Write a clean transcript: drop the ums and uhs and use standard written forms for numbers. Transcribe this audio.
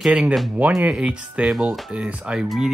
Getting that 1 year age stable is I really